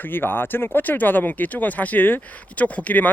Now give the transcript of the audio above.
크기가. 저는 꽃을 좋아하다 보니까 이쪽은 사실 이쪽 코끼리.